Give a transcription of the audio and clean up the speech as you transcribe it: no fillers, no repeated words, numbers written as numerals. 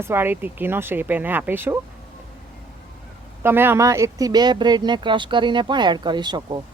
વાળી ટિક્કીનો શેપ એને આપીશું. તમે આમાં 1થી 2 બ્રેડને ક્રશ કરીને પણ એડ કરી શકો.